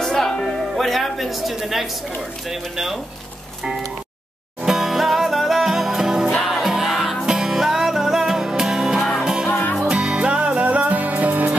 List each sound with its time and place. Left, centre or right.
0.0 s music: centre
2.5 s speech: centre
4.6 s music: centre
9.5 s music: left
9.8 s music: centre